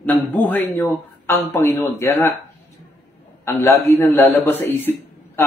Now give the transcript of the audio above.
Ng buhay nyo ang Panginoon. Kaya nga, ang lagi nang lalabas sa isip,